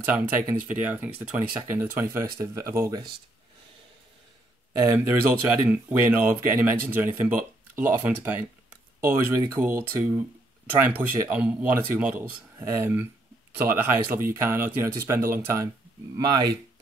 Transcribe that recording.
The time I'm taking this video, I think it's the 22nd or 21st of August. The results are, I didn't win or get any mentions or anything, but a lot of fun to paint. Always really cool to try and push it on one or two models to like the highest level you can, or to spend a long time. My